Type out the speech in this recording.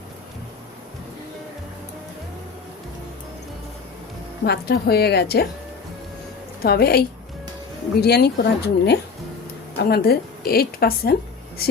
ভাতটা হয়ে গেছে। তবে এই বিরিয়ানি করার জন্যে আপনাদের 8%